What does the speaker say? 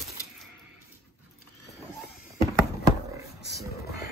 All right, so.